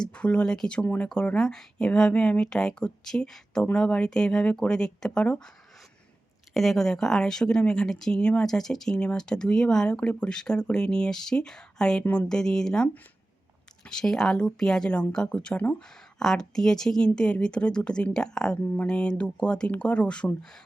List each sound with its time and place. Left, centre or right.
0.0 s speech: centre
6.5 s speech: centre